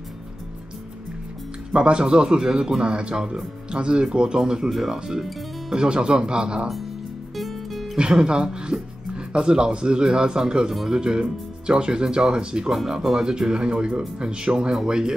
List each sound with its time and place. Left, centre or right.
1.7 s speech: right
4.6 s speech: centre
4.9 s speech: centre
7.3 s music: centre
8.0 s speech: right